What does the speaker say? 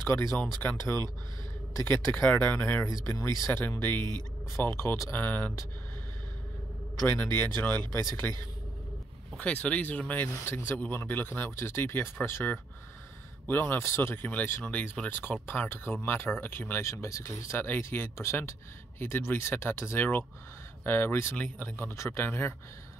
Got his own scan tool to get the car down here. He's been resetting the fault codes and draining the engine oil, basically. Okay, so these are the main things that we want to be looking at, which is DPF pressure. We don't have soot accumulation on these, but it's called particle matter accumulation, basically. It's at 88%. He did reset that to 0 recently, I think on the trip down here.